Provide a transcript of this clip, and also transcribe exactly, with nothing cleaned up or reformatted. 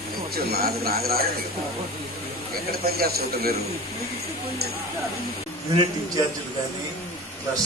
నాకు నాకు రాలేదు కదా. ఎక్కడ పని చేస్తుంటారు మీరు? యూనిట్ ఇన్ఛార్జీలు కానీ.